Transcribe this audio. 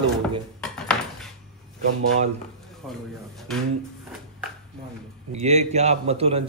हो गए, कमाल। ये क्या आप मतुरंज।